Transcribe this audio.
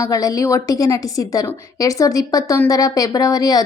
ಸಿನಿಮಾಗಳಲ್ಲಿ ಒಟ್ಟಿಗೆ ನಟಿಸಿದ್ದರು. 2021ರ ಫೆಬ್ರವರಿ.